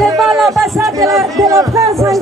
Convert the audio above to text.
Devant l'ambassade de la France.